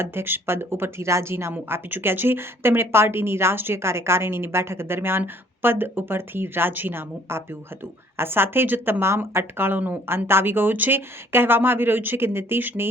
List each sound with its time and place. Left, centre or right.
0.0 s speech: right
1.9 s speech: right